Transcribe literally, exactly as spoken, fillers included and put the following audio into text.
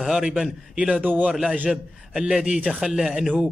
هاربا إلى دوار العجب الذي تخلى عنه.